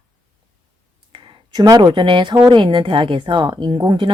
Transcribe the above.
주말 오전에 서울에 있는 대학에서 인공지능